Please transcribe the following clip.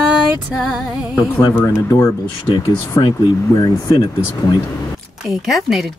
Time. So clever and adorable shtick is frankly wearing thin at this point. A caffeinated.